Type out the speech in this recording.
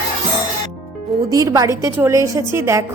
বৌদির বাড়িতে চলে এসেছি। দেখো।